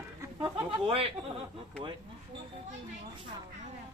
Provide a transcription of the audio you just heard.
หัวโก้ยหัวโก้ย หัวเข่านั่นแหละ